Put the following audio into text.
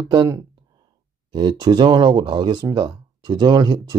일단 저장을 하고 나가겠습니다. 저장을.